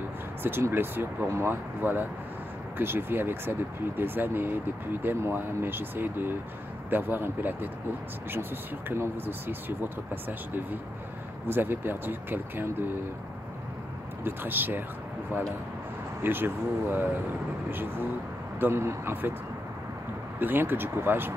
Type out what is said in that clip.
C'est une blessure pour moi, voilà, que je vis avec ça depuis des années, depuis des mois, mais j'essaie d'avoir un peu la tête haute. J'en suis sûr que non, vous aussi, sur votre passage de vie, vous avez perdu quelqu'un de très cher, voilà. Et je vous donne en fait rien que du courage.